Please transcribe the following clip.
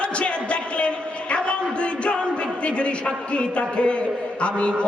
দেখলেন এবং দুইজন ব্যক্তি যদি সাক্ষী থাকে, আমি।